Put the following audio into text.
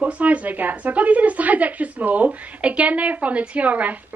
What size did I get? So I got these in a size extra small. Again, they are from the TRF.